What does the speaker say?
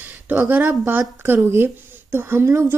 तो अगर आप बात करोगे तो हम लोग जो